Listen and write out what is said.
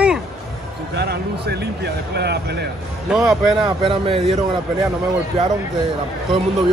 Tu cara luce limpia después de la pelea. No, apenas me dieron a la pelea, no me golpearon, todo el mundo vio.